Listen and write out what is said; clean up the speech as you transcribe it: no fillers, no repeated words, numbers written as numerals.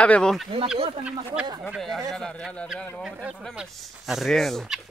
Mi mascota, mi mascota. No, hombre, arreala, arreala, arreala, lo vamos a meter en problemas. Arregla.